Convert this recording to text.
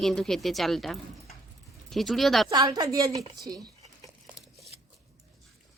কিন্তু খেতে চালটা, খিচুড়িও দারুণ। চালটা দিয়ে দিচ্ছি।